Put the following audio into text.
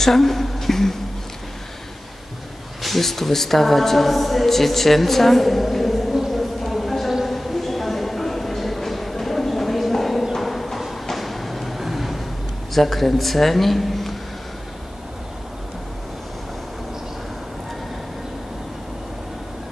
Jest tu wystawa dziecięca. Zakręceni.